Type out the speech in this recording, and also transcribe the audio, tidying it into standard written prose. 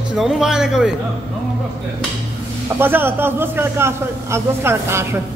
Senão não vai, né, Cauê? Não, não abastece. Rapaziada, tá as duas carcaças, as duas carcaças.